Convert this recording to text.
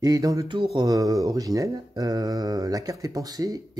Et dans le tour originel, la carte est pensée.